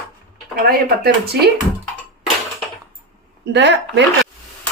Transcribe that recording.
கடாயை பற்ற வச்சு இந்த வேர்க்கடலை.